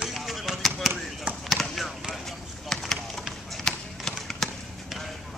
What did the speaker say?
E vado in barretta. Andiamo, vai.